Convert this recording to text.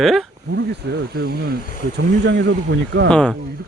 모르겠어요. 저 오늘 그 정류장에서도 보니까 이렇게.